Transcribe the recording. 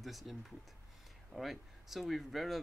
this input. Alright, so with